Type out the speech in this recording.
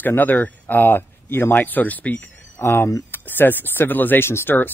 Another Edomite, so to speak, says civilization